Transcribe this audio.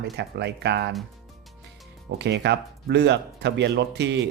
ไปแท็บรายการ โอเคครับ เลือกทะเบียนรถที่